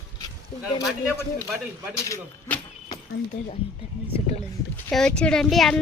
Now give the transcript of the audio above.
అందరు చుట్టూ చూడండి.